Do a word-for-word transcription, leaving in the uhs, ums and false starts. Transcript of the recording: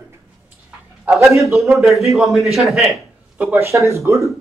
अगर ये दोनों डेडली कॉम्बिनेशन है तो question is good.